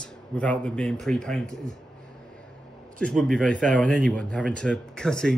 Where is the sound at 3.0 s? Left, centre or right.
Centre.